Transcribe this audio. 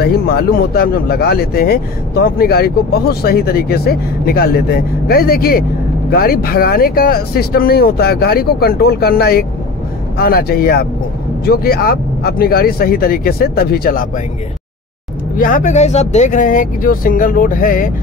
सही मालूम होता है, हम जब लगा लेते हैं तो हम अपनी गाड़ी को बहुत सही तरीके से निकाल लेते हैं। गाइस देखिए, गाड़ी भगाने का सिस्टम नहीं होता है, गाड़ी को कंट्रोल करना एक आना चाहिए आपको, जो कि आप अपनी गाड़ी सही तरीके से तभी चला पाएंगे। यहाँ पे गाइस आप देख रहे हैं कि जो सिंगल रोड है।